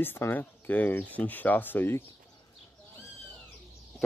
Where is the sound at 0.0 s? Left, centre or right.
Left.